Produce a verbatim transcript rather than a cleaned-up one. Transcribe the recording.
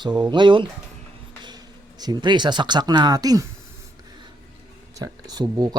So ngayon, siyempre isasaksak natin. Subukan.